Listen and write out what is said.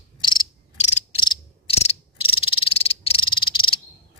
(no speech)